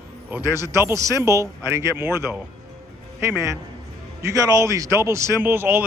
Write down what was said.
Oh, there's a double symbol. I didn't get more, though. Hey, man, you got all these double symbols, all the